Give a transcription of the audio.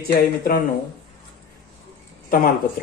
आहे मित्रांनो तमालपत्र.